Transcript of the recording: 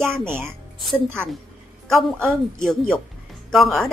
Cha mẹ sinh thành, công ơn dưỡng dục. Còn ở.